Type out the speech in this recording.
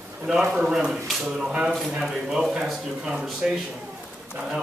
And to offer a remedy so that Ohio can have a well past due conversation on how